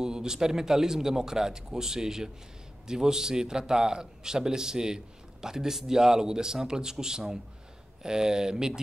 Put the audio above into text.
Do experimentalismo democrático, ou seja, de você tratar, estabelecer, a partir desse diálogo, dessa ampla discussão,